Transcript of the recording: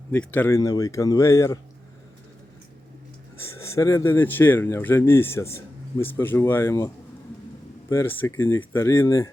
Нектариновий конвеєр. З середини червня, вже місяць, ми споживаємо персики, нектарини.